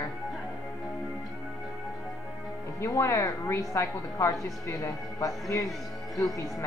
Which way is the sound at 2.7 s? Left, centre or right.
Left.